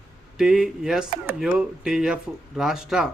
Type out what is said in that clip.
టిఎస్యుటిఎఫ్ రాష్ట్ర.